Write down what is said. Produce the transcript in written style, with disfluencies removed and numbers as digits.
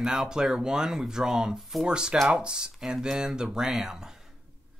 Now player 1, we've drawn 4 scouts and then the ram.